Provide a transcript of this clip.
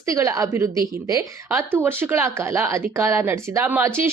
ರಸ್ತೆಗಳ ಅಭಿವೃದ್ಧಿ ಹಿಂದೆ 10 ವರ್ಷಗಳ ಕಾಲ ಅಧಿಕಾರ ನಡೆಸಿದ ಮಾಜಿ.